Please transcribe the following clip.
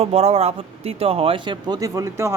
বরাবর আপতিত হয়, সে প্রতিফলিত হয়।